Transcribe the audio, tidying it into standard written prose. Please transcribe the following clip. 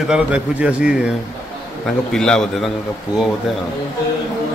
ତାର ଦେଖୁଛି ଆସି ତାଙ୍କ ପିଲା ବୋଧେ, ତାଙ୍କ ପୁଅ ବୋଧେ। ଆଉ।